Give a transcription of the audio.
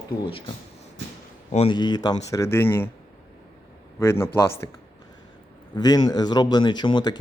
Втулочка. Он її там всередині видно пластик. Він зроблений чому таким?